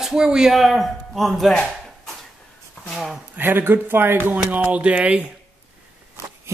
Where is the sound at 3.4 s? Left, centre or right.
Right.